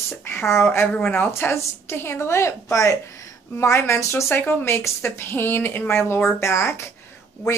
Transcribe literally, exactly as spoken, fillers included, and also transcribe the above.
How everyone else has to handle it, but my menstrual cycle makes the pain in my lower back way